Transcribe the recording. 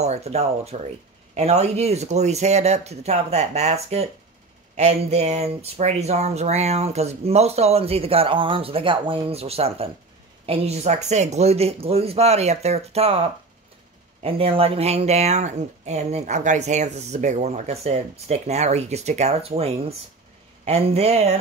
at the Dollar Tree. And all you do is glue his head up to the top of that basket and then spread his arms around, because most all of them's either got arms or they got wings or something. And you just, like I said, glue his body up there at the top and then let him hang down. And then I've got his hands. This is a bigger one, like I said, sticking out, or you can stick out its wings. And then